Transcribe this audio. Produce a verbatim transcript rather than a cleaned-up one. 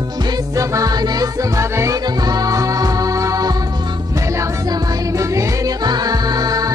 ንስኻ ንስኻ በይንኻ መላእ ሰማይ ምድርን ኢኻ።